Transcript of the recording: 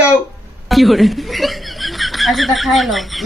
আচ্ছা তা খাইলো।